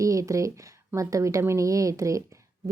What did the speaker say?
ಐತ್ರಿ ಮತ್ತು vitamin A ಐತ್ರಿ.